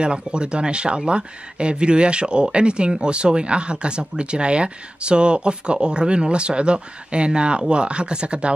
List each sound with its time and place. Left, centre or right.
0.0 s speech: right